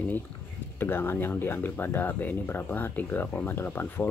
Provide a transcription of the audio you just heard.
Ini tegangan yang diambil pada B ini berapa? 3,8 volt.